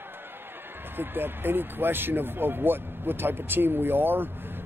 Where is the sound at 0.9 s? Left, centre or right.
Right.